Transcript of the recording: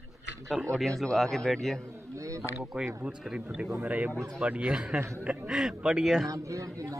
चल ऑडियंस लोग आके बैठ गया। हमको कोई बूट्स खरीद तो देखो मेरा ये बूट्स पड़ गया पड़ गया।